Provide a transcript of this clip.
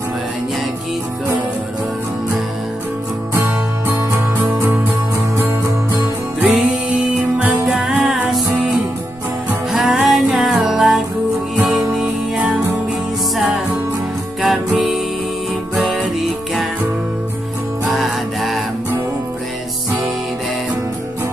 Penyakit corona. Terima kasih, hanya lagu ini yang bisa kami berikan padamu, Presiden.